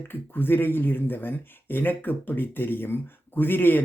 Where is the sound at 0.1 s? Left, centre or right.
Left.